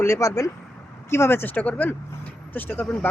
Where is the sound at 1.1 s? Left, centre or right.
Left.